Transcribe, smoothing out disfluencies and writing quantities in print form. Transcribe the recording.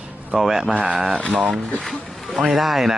ก็แวะมาหาน้อง อ้อยได้นะ